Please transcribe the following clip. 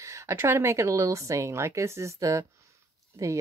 I try to make it a little scene. Like this is the